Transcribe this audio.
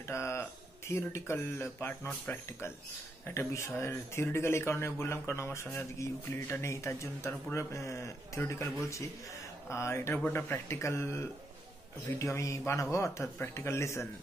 এটা theoretical part, not practical একটা বিষয়। থিওরিটিক্যাল এই কারণে বললাম কারণ আমার সঙ্গে আজকে ইউকুলেলেটা নেই, তার জন্য তার উপরে থিওরিটিক্যাল বলছি। আর এটার উপর একটা প্র্যাকটিক্যাল ভিডিও আমি বানাবো, অর্থাৎ প্র্যাকটিক্যাল লেসন।